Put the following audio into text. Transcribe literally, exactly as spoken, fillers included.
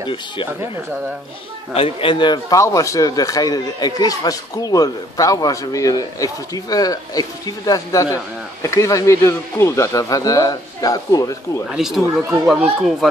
Dus ja. Oké, dus dat, uh, En, en uh, Paul was uh, degene, en Chris was cooler. Paul was weer explosieve, explosieve dat en dat. Ja, ja. En Chris was meer de coole dat. Van, uh, ja, cooler, dat is cooler. Ja, die stoer wel cool, hij wil cool van.